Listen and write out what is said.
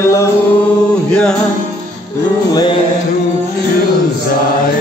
Lo hian lunglen thu hril zai.